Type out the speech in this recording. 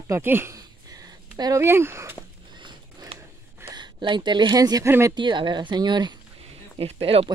Aquí. Pero bien, la inteligencia permitida, ¿verdad, señores? Espero pues.